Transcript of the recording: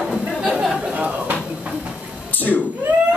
2.